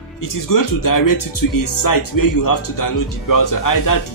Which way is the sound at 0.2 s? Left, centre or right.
Left.